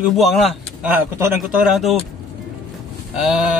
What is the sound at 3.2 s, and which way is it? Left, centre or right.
Speech, centre.